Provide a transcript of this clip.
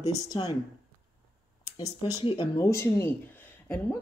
This time, especially emotionally. And what